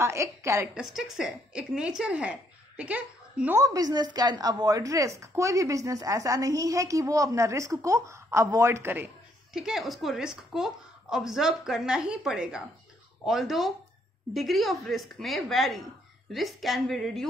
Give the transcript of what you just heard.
एक कैरेक्टरिस्टिक्स है, एक नेचर है, ठीक है। No business can avoid risk, कोई भी बिजनेस ऐसा नहीं है कि वो अपना रिस्क को अवॉइड करे, ठीक है, उसको रिस्क को ऑब्जर्व करना ही पड़ेगा। Although degree of risk may vary, risk can be reduced.